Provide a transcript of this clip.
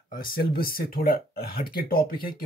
Syllabus से थोड़ा हटके टॉपिक है।